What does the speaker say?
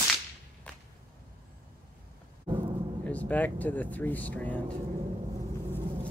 Here's back to the 3-strand.